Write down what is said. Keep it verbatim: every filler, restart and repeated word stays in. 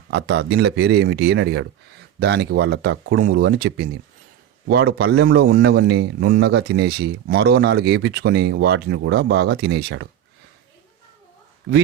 అత్త, దీనిల పేరు ఏమిటి అని అడిగాడు. దానికి వాళ్ళత్త కుడుములు అని చెప్పింది. వాడు పళ్ళెంలో ఉన్నవన్నీ నున్నగా తినేసి మరో నాలుగు వేపించుకొని వాటిని కూడా బాగా తినేశాడు.